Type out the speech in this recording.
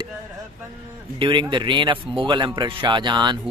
During the reign of Mughal Emperor Shah Jahan, who